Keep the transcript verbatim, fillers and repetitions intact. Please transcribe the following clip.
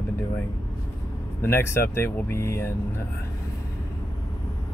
Been doing. The next update will be in.